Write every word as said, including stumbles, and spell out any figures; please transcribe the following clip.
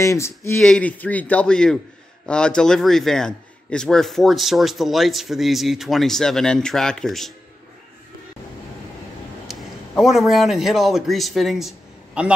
James E eighty-three W uh, delivery van is where Ford sourced the lights for these E twenty-seven N tractors. I went around and hit all the grease fittings. I'm not